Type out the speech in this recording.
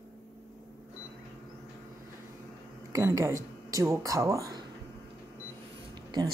Going to go dual colour. Going to